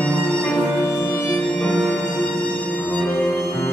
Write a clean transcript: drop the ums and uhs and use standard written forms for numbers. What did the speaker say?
(no speech)